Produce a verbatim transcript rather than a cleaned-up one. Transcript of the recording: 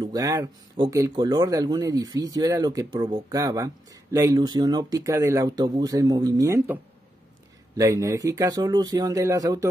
Lugar o que el color de algún edificio era lo que provocaba la ilusión óptica del autobús en movimiento. La enérgica solución de las autoridades.